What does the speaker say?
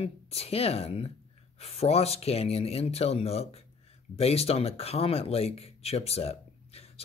10 Frost Canyon Intel NUC based on the Comet Lake chipset. So